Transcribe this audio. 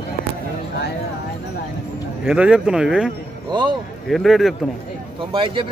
ఎంత చెప్తున్నావు ఇవి? ఏం రేటు చెప్తున్నావు? 95.